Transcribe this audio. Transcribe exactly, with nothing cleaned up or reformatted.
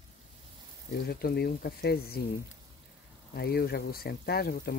Eu já tomei um cafezinho. Aí eu já vou sentar, já vou tomar.